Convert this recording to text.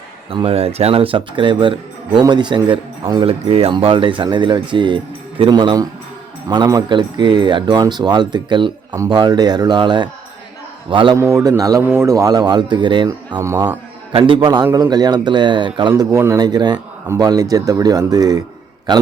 நம்ம channel subscriber Gomathi Shankar அவங்களுக்கு அம்பாளுடைய சன்னதியில் வச்சு திருமணம். மணமக்களுக்கு அட்வான்ஸ் வாழ்த்துக்கள். அம்பாளுடைய அருளால் வளமோடு நலமோடு வாழ வாழ்த்துகிறேன். ஆமாம், கண்டிப்பாக நாங்களும் கல்யாணத்தில் கலந்துக்குவோம்னு நினைக்கிறேன். அம்பாள் நிச்சயத்தபடி வந்து.